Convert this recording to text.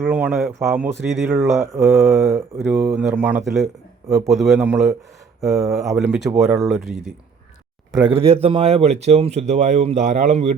മാണ് farm house രീതിയിലുള്ള ഒരു നിർമ്മാണത്തിൽ പൊതുവെ നമ്മൾ അവലംബിച്ച് പോരാറുള്ളൊരു രീതി. പ്രകൃതിദത്തമായ വെളിച്ചവും ശുദ്ധവായുവും ധാരാളം.